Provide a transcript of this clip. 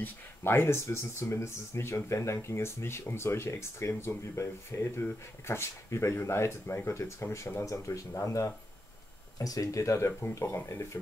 Meines Wissens zumindest nicht. Und wenn, dann ging es nicht um solche Extremsummen wie bei Fatal, Quatsch, wie bei United. Mein Gott, jetzt komme ich schon langsam durcheinander. Deswegen geht da der Punkt auch am Ende für